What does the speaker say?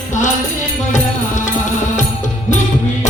आले मजा. रुक्मिणी.